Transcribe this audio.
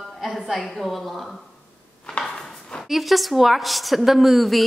As I go along. We've just watched the movie.